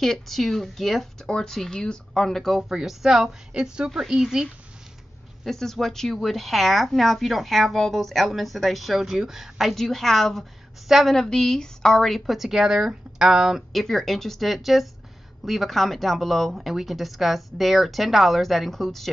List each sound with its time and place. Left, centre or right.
0.0 s speech: centre
1.2 s speech: centre
2.7 s speech: centre
3.5 s speech: right
3.9 s speech: centre
5.4 s speech: centre
12.3 s speech: centre
13.7 s speech: centre